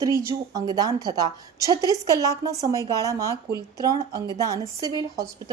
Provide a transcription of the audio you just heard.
ત્રીજું અંગદાન થતા 36 કલાકના સમયગાળામાં કુલ ત્રણ અંગદાન સિવિલ હોસ્પિટલ.